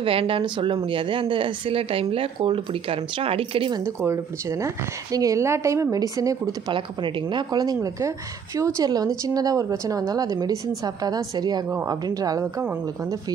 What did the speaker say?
வேண்டான்னு சொல்ல முடியாது. அந்த சில டைமில் கோல்டு பிடிக்க ஆரம்பிச்சிடும். அடிக்கடி வந்து கோல்டு பிடிச்சதுன்னா நீங்கள் எல்லா டைமும் மெடிசனே கொடுத்து பழக்கம் பண்ணிட்டீங்கன்னா குழந்தைங்களுக்கு ஃப்யூச்சரில் வந்து சின்னதாக ஒரு பிரச்சனை வந்தாலும் அது மெடிசன் சாப்பிட்டா தான் சரியாகும் அப்படின்ற அளவுக்கு அவங்களுக்கு வந்து.